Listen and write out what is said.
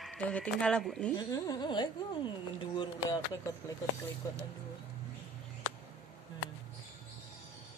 Ya ketinggalan Bu nih. Heeh, lha iku dhuwur klekot klekot klekot nang dhuwur.